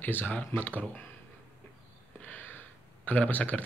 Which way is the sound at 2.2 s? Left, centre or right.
Left.